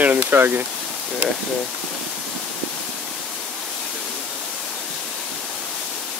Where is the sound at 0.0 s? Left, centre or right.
Right.